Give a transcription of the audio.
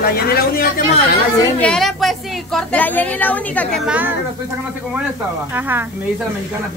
La Jenny es la única quemada. Si quiere, pues sí, corte. La Jenny es la única quemada. La estoy sacando así como esta, va. Ajá. Y me dice la mexicana,